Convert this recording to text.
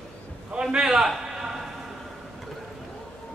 Call me lai.